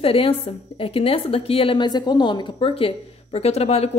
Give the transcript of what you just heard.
Diferença é que nessa daqui ela é mais econômica. Por quê? Porque eu trabalho com